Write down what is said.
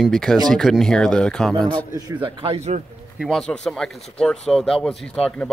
Because he couldn't hear the comments. Mental health issues at Kaiser. He wants to have something I can support, so that was he's talking about.